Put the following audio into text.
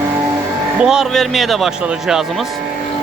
Buhar vermeye de başladı cihazımız.